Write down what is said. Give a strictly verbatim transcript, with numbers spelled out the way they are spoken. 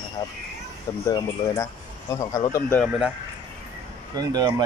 นะครับ เดิมๆหมดเลยนะทั้งสองคันรถเดิมๆเลยนะ เครื่องเดิม